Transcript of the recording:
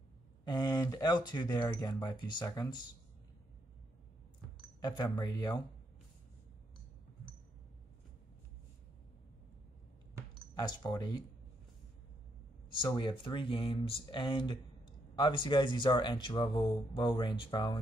And L2 there again by a few seconds. FM radio. Asphalt 8. So we have three games, and obviously guys, these are entry-level, low-range phones.